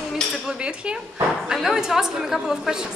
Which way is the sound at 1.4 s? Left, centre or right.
Centre.